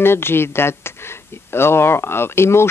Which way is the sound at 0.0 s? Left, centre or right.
Left.